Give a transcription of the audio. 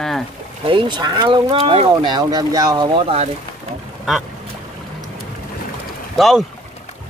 Thiện xạ luôn đó. Mấy con nào đem dao thôi bó tay đi. À. Rồi.